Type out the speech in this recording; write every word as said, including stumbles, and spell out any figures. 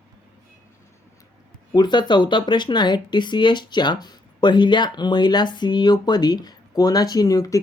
पुढचा चौथा प्रश्न आहे, टी सी एसच्या पहिल्या महिला सी ई ओपदी कोणाची नियुक्ती?